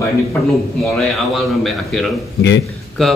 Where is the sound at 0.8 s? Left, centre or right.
Centre.